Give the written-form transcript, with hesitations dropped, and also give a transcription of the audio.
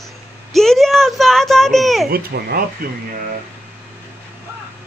Geliyor Fuat abi. Oğlum cıvıtma, ne yapıyorsun ya?